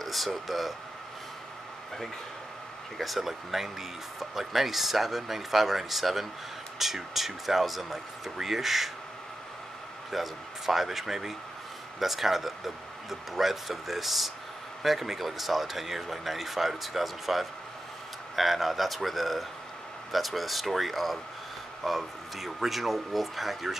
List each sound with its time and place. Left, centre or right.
0.0 s speech: centre
3.0 s speech: centre
10.1 s speech: centre